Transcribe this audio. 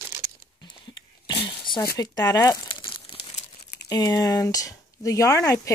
So I picked that up. And the yarn I